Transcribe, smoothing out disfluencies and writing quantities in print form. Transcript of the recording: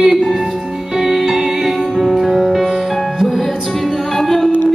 Words without a